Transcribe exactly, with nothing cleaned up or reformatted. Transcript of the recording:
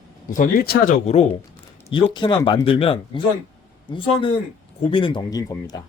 우선 일 차적으로 이렇게만 만들면 우선, 우선은 고비는 넘긴 겁니다.